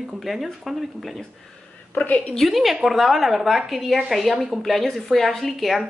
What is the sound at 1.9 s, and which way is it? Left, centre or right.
Speech, left.